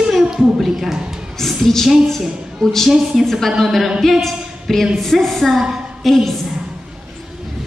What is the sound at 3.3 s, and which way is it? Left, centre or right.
A woman's voice, centre.